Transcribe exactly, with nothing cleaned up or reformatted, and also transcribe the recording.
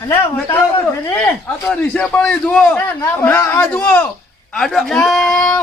અલ્યા, બતાવો ખરી. આ તો રીસે પડી, જુઓ. ના, ના. હમણાં આ જુઓ આડો. અલ્યા.